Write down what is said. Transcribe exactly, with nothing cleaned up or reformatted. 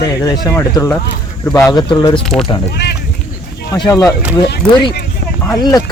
ഏകദേശം അടുത്തുള്ള ഒരു ഭാഗത്തുള്ള ഒരു സ്പോട്ടാണിത്. മാഷാ, വെരി നല്ല.